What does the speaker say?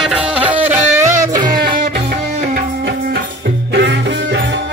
Hare Rama.